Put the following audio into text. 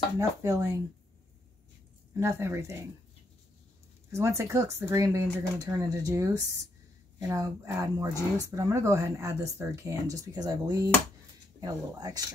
Enough filling, enough everything. Because once it cooks, the green beans are going to turn into juice and I'll add more juice. But I'm going to go ahead and add this third can just because I believe in a little extra.